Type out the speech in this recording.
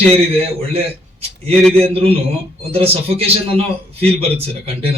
Air ಇದೆ, ಒಳ್ಳೆ air ಇದೆ ಅಂದ್ರೂ ಒಂಥರ ಸಫೋಕೇಶನ್ ಅನ್ನೋ ಫೀಲ್ ಬರುತ್ತೆ ಸರ್ ಕಂಟೈನರ್.